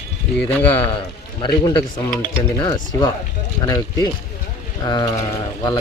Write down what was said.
ఈ విధంగా మర్రిగుంటకి చెందిన శివ అనే వ్యక్తి వాళ్ళ